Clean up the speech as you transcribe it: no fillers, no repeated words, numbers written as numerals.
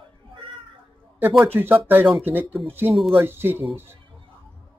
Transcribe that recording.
If I choose update on connect, it will send all those settings.